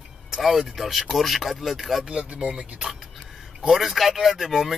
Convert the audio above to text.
წავედი დალში, გორში კატლეტი მომიკითხეთ. გორის კატლეტი.